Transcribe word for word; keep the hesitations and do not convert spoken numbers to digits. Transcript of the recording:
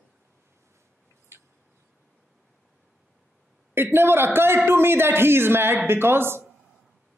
It never occurred to me that he is mad because